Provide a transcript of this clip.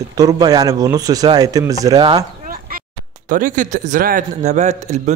التربة، يعني بنص ساعة يتم الزراعة. طريقة زراعة نبات البن.